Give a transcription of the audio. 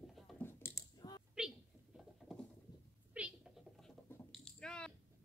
Spring! Spring! Bra!